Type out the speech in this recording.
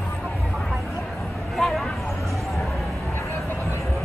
Claro.